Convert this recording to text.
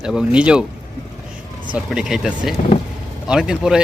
এবং নিজেও চটপটি খাইতেছে। অনেকদিন পরে।